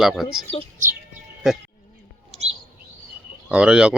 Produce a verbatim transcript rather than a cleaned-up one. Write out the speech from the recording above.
লাফাচ্ছে। আমরা যখন।